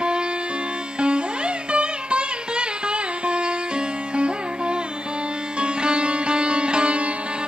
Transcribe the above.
(no speech)